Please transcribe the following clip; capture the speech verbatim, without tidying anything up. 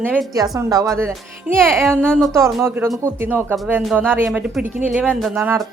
വ്യത്യാസം ഉണ്ടാവും അത്. ഇനി ഒന്ന് തുറന്ന് നോക്കിയിട്ട് ഒന്ന് കുത്തി നോക്കുക. അപ്പോൾ വെന്തോന്ന് അറിയാൻ പറ്റും. പിടിക്കുന്നില്ലേ വെന്തെന്നാണ് അർത്ഥം.